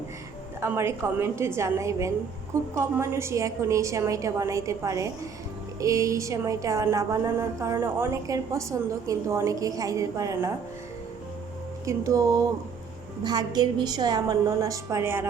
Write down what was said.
আমার কমেন্টে জানাইবেন। খুব কম মানুষই এখন এই সেমাইটা বানাইতে পারে। এই সেমাইটা না বানানোর কারণে অনেকের পছন্দ, কিন্তু অনেকেই খাইতে পারে না। কিন্তু ভাগ্যের বিষয় আমার ননাস পারে আর।